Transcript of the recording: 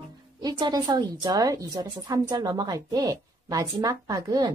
1절에서 2절, 2절에서 3절 넘어갈 때 마지막 박은